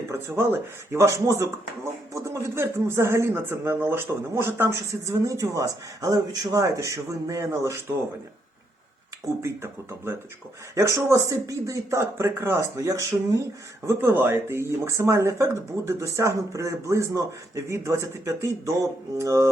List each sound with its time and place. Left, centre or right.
0.1 s speech: right
9.4 s speech: right
13.8 s speech: right